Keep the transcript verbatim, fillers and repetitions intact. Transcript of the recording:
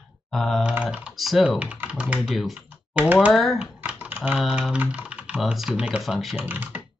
Uh, so we're going to do for, um, well, let's do make a function.